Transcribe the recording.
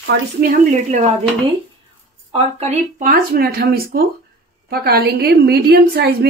और इसमें हम लिड लगा देंगे और करीब 5 मिनट हम इसको पका लेंगे। मीडियम साइज में।